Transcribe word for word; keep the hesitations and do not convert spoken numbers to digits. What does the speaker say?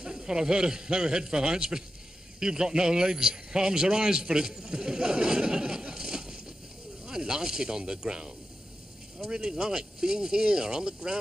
Well, I've heard of no head for heights, but you've got no legs, arms or eyes for it. I like it on the ground. I really like being here on the ground.